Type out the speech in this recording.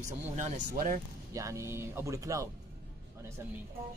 يسموه هنا سويتر، يعني أبو ال cloud أنا اسميه.